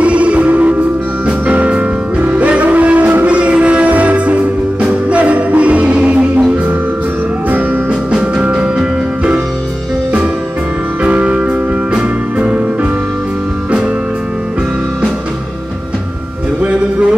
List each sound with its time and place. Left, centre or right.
0.0 s music: right
7.9 s music: centre
11.0 s music: right